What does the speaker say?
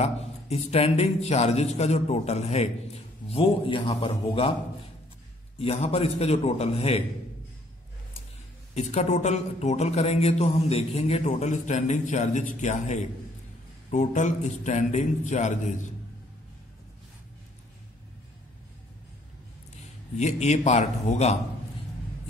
Standing charges का जो total है वो यहां पर होगा। यहां पर इसका जो टोटल है, इसका टोटल करेंगे तो हम देखेंगे total standing charges क्या है। Total standing charges ये ए पार्ट होगा।